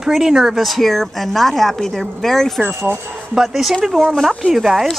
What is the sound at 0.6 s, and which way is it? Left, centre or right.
A woman's voice, centre.